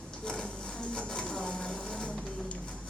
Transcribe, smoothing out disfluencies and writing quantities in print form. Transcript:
เรียนท่านรองนายกรัฐมนตรี